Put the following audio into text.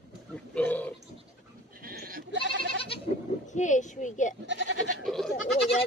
Okay, should we get that little red